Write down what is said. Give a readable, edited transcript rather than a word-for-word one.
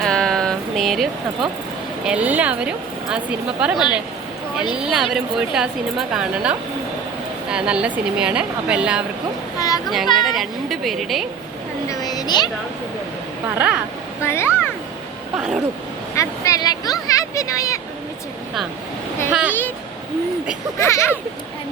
നേര്. അപ്പോൾ എല്ലാവരും ആ സിനിമ പറ പിന്നെ എല്ലാവരും പോയിട്ട് ആ സിനിമ കാണണം. നല്ല സിനിമയാണ്. അപ്പോൾ എല്ലാവർക്കും ഞങ്ങളുടെ രണ്ടുപേരുടെയും പറ പറടൂ. Happy new year. ആ.